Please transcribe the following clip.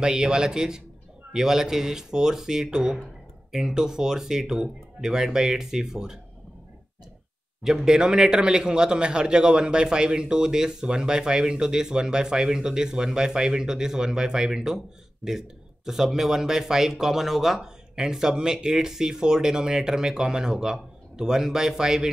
By ये वाला चीज is 4C2 into 4C2 divide by 8C4। जब डेनोमिनेटर में लिखूंगा तो मैं हर जगह 1 by 5 into this, 1 by 5 into this, 1 by 5 into this, 1 by 5 into this, 1 by 5 into this, तो सब में 1 by 5 common होगा एंड सब में 8C4 denominator में कॉमन होगा, तो 1 by 5।